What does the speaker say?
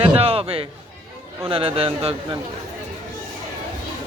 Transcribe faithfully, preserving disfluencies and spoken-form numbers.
দেওয়া হবে, ওনারা দেন তো।